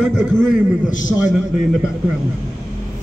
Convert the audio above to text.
Agreeing with us silently in the background.